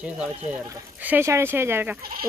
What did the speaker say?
6, 6,500 का। 6, 6,500 का।